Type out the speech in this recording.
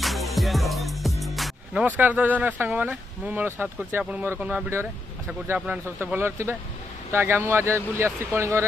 ନମସ୍କାର ଜୟ ଜଗନ୍ନାଥ ସାଙ୍ଗମାନେ, ମୁଁ ମୋର ସ୍ୱାଗତ କରୁଛି ଆପଣ ମୋର ଏକ ନୂଆ ଭିଡ଼ିଓରେ। ଆଶା କରୁଛି ଆପଣମାନେ ସମସ୍ତେ ଭଲରେ ଥିବେ। ତ ଆଜ୍ଞା, ମୁଁ ଆଜି ବୁଲି ଆସିଛି କଳିଙ୍ଗରେ।